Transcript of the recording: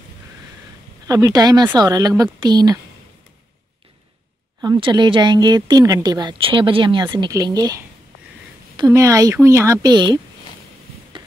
अभी टाइम ऐसा हो रहा है लगभग 3। हम चले जाएंगे 3 घंटे बाद, 6 बजे हम यहाँ से निकलेंगे। तो मैं आई हूँ यहाँ पे।